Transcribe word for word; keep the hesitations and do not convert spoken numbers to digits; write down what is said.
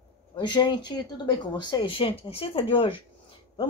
Oi, gente, tudo bem com vocês? Gente, a receita de hoje, vamos